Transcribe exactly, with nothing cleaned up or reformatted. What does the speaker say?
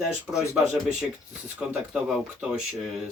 Też prośba, żeby się k- skontaktował ktoś y,